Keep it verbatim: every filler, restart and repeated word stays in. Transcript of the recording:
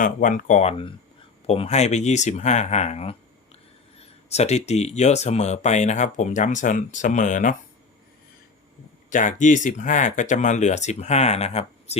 วันก่อนผมให้ไป ยี่สิบห้า หาง สถิติเยอะเสมอไปนะครับ ผมย้ำเสมอเนาะ จาก ยี่สิบห้า ก็จะมาเหลือ สิบห้า นะครับ